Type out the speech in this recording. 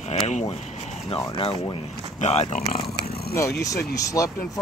And Winnie. No, not Winnie. No, I don't know. No, you said you slept in front.